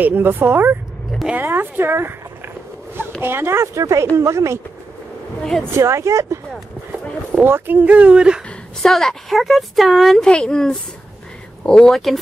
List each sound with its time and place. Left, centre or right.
0.0 s speech: right
3.2 s speech: right
3.6 s speech: right
5.8 s speech: right
7.4 s speech: right; by 8.4 s centre
8.8 s a woman's voice: centre
10.2 s speech: centre